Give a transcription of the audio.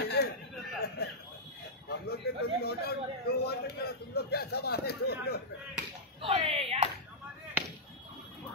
हम लोग ने तो not out 2 over तक करा, तुम लोग क्या सब आए।